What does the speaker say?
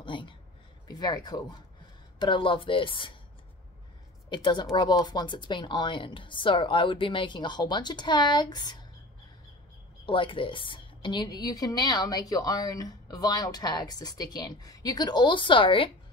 Be very cool. But I love this. It doesn't rub off once it's been ironed. So I would be making a whole bunch of tags like this. And you can now make your own vinyl tags to stick in. You could also